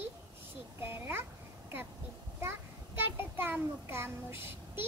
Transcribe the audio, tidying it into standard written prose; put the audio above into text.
Shikhara, Kapita, Kataka, Mukha, Mushti.